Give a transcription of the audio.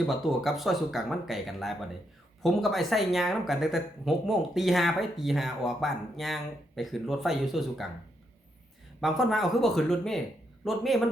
บาโต้กับซอยสุกังมันไกลกันหลายปานใดผมกับไอ้ไส้ยางนำกันตั้งแต่6 โมงตี 5ไปตี 5ออกบ้านย่างไปขึ้นรถไฟอยู่ซอยสุกัง บางคนว่าเอาคือบ่ขึ้นรถเมล์รถเมล์มัน